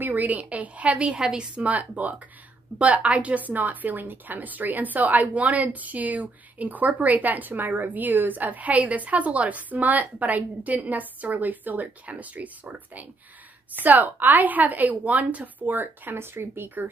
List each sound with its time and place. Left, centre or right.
0.0 s a woman's voice: right
1.7 s a woman's voice: right